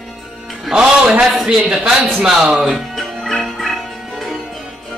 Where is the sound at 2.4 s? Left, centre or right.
Centre.